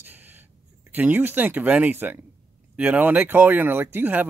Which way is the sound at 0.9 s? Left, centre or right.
Right.